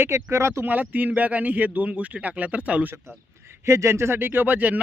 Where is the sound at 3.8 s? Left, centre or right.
Right.